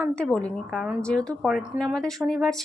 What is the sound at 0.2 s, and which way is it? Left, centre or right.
Speech, centre.